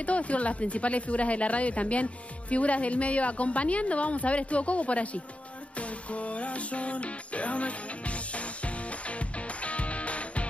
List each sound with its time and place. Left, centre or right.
0.0 s a woman's voice: left
5.8 s music: left